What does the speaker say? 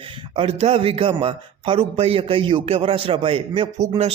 અડધા વીઘામાં ફારૂકભાઈએ કહ્યું કે પરાશરાભાઈ, મેં ફૂગનાશક.